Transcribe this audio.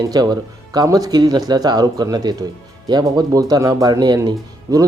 यांच्यावर कामच केली नसल्याचा आरोप करण्यात येतोय. याबाबत बोलताना बारणे यांनी विरोधी.